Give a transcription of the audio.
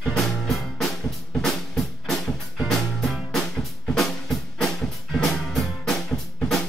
(no speech)